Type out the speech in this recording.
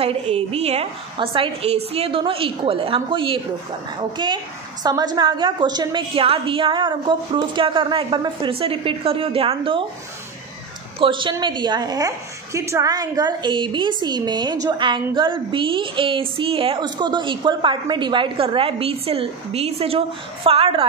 Side AB है और side AC है, दोनों इक्वल है। हमको ये प्रूफ करना है। ओके, समझ में आ गया क्वेश्चन में क्या दिया है और हमको प्रूफ क्या करना है। एक बार मैं फिर से रिपीट कर रही हूँ, ध्यान दो। क्वेश्चन में दिया है कि ट्रायंगल ABC में जो एंगल BAC है उसको दो इक्वल पार्ट में डिवाइड कर रहा है, बी से जो फाड़ रहा।